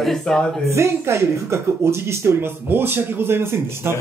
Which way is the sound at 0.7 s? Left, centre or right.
Right.